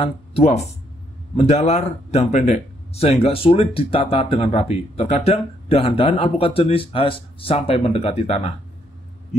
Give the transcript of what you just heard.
Dwarf, menjalar dan pendek, sehingga sulit ditata dengan rapi. Terkadang dahan-dahan alpukat jenis Hass sampai mendekati tanah.